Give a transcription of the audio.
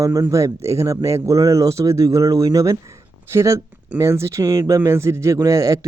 1.5। এখানে আপনি এক গোল হলে লস হবে, দুই গোল হলে উইন হবেন। সেটা ম্যানচেস্টার ইউনাইটেড বা ম্যান সিটি যে কোনো একটি।